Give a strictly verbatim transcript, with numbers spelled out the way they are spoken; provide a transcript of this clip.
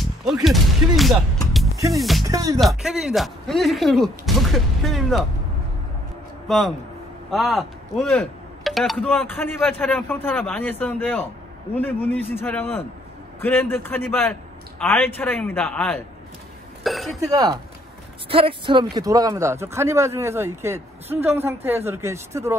엉클 케빈입니다. 케빈입니다. 케빈입니다. 케빈입니다. 안녕하십니까 여러분, 엉클 케빈입니다. 빵. 아, 오늘 제가 그동안 카니발 차량 평타를 많이 했었는데요. 오늘 문의주신 차량은 그랜드 카니발 R 차량입니다. R. 시트가 스타렉스처럼 이렇게 돌아갑니다. 저 카니발 중에서 이렇게 순정 상태에서 이렇게 시트 돌아.